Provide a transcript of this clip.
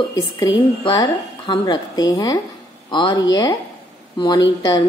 Screen पर हम रखते हैं और यह मॉनिटर।